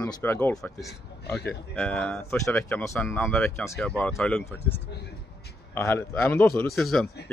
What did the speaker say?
Och spela golf faktiskt. Okej. Första veckan och sen andra veckan ska jag bara ta det lugnt faktiskt. Ja, härligt. Ja, men då så, då ses vi sen.